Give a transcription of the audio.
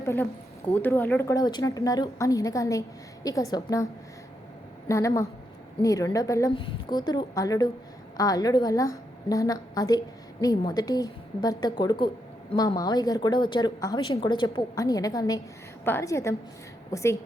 పెళ్ళం కూతురు అల్లుడు కూడా వచ్చినట్టున్నారు అని వెనకాలనే ఇక స్వప్న, నానమ్మ నీ రెండో పెళ్ళం కూతురు అల్లుడు, ఆ అల్లుడు వల్ల నాన్న అదే నీ మొదటి భర్త కొడుకు మా మావయ్య గారు కూడా వచ్చారు, ఆ విషయం కూడా చెప్పు అని వెనకాలనే పారిజాతం, ఒసే.